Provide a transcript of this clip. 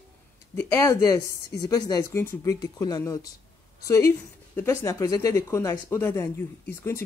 The eldest is the person that is going to break the kola nut. So if the person that presented the kola is older than you, is going to